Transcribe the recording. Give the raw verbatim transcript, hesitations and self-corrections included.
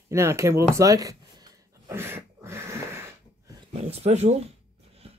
You know how cable looks like. Nothing special.